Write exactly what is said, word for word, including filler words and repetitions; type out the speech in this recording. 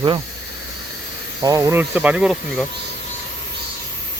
아, 오늘 진짜 많이 걸었습니다.